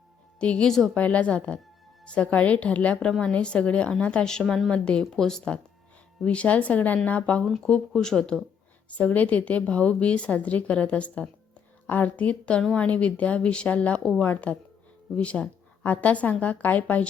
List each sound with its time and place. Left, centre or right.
0.3 s a woman's voice: centre
9.0 s a woman's voice: centre